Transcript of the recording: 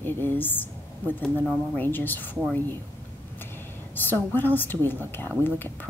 It is within the normal ranges for you. So what else do we look at? We look at